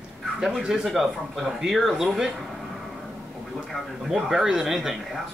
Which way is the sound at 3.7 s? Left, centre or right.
Centre.